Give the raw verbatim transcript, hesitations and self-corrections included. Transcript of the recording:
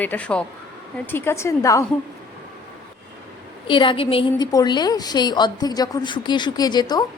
এটা শখ। হ্যাঁ, ঠিক আছে দাও। এর আগে মেহেন্দি পরলে সেই অর্ধেক যখন শুকিয়ে শুকিয়ে যেত।